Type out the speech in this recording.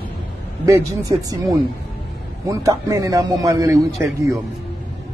Bedjine se timoun. Moun kap mennen nan moman l rele Rutshelle Guillaume.